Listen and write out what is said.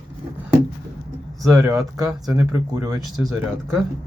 Зарядка. Це не прикурювач, це зарядка.